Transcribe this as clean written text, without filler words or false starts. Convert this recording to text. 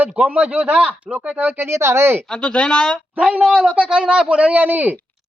ગોમમાં જો જા, લોકો કઈ કરીએ તારે. અને તું જઈને આવ્યો? જઈ ના, લોકો કઈ ના પોડરિયાની.